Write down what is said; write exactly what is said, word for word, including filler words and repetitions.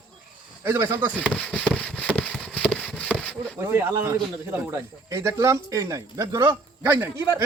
এই যে ভাই চালতাছি। কইছে আল্লাহ আল্লাহ কোন সেটা উড়াই। এই দেখলাম, এই নাই, বেদ করো গাই নাই। এবার।